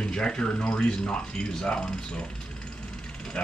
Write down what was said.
Injector, no reason not to use that one, so.